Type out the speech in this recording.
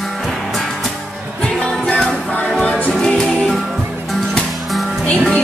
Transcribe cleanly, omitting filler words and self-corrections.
Hang on down and find what you need. Thank you.